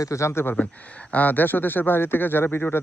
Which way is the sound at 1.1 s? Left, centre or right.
Left.